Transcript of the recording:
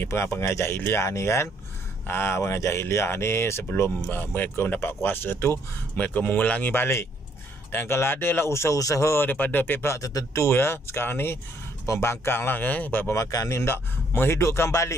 Perangai-perangai jahiliah ni kan. Perangai jahiliah ni sebelum mereka mendapat kuasa tu, mereka mengulangi balik. Dan kalau adalah usaha-usaha daripada pihak-pihak tertentu ya, sekarang ni pembangkang lah, pembangkang ni nak menghidupkan balik.